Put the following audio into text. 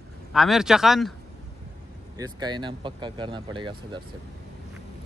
आमिर चखन, इसका इनाम पक्का करना पड़ेगा सदर से।